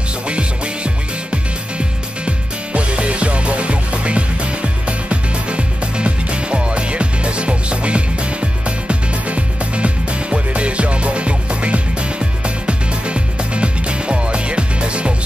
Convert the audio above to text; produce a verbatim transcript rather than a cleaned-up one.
Some weed, some weed, some weed. What it is y'all gon' do for me? You keep partying and smoke some weed. What it is y'all gon' do for me? You keep partying and smoke.